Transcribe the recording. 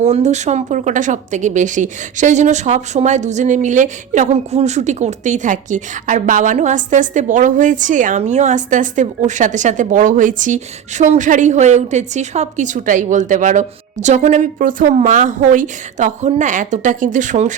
বন্ধুর সম্পর্কটা সব থেকে বেশি, সেই জন্য সব সময় দুজনে মিলে এরকম খুনসুটি করতেই থাকি। আর বাবানও আস্তে আস্তে বড় হয়েছে, আমিও আস্তে আস্তে ওর সাথে সাথে বড় হয়েছি, সংসারী হয়ে উঠেছি, সব কিছুটাই বলতে পারো। যখন আমি প্রথম মা হই তখন না এতটা কিন্তু সংসার।